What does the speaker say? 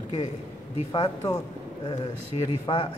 Che di fatto si rifà.